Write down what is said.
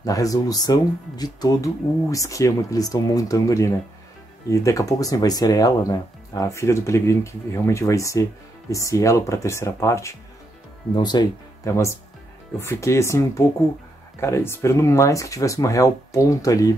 Na resolução de todo o esquema que eles estão montando ali, né? E daqui a pouco, assim, vai ser ela, né? A filha do Pellegrini, que realmente vai ser esse elo para a terceira parte. Não sei, né? Mas eu fiquei, assim, um pouco, cara, esperando mais que tivesse uma real ponta ali.